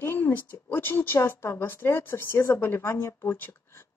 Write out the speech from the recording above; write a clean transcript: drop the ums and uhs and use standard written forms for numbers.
Беременности очень часто обостряются все заболевания почек.